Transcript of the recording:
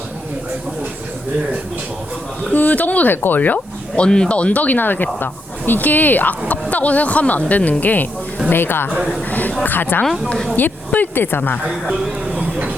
그 정도 될걸요? 언덕이나 하겠다. 이게 아깝다고 생각하면 안 되는 게 내가 가장 예쁠 때잖아.